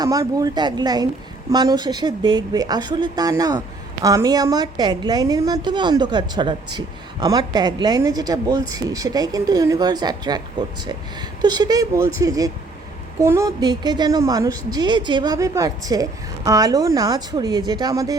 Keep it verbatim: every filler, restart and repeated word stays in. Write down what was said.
আমার ভুল ট্যাগলাইন, মানুষ এসে দেখবে, আসলে তা না। আমি আমার ট্যাগলাইনের মাধ্যমে অন্ধকার ছড়াচ্ছি। আমার ট্যাগলাইনে যেটা বলছি সেটাই কিন্তু ইউনিভার্স অ্যাট্রাক্ট করছে। তো সেটাই বলছি যে কোনো দিকে যেন মানুষ যে যেভাবে পারছে আলো না ছড়িয়ে, যেটা আমাদের।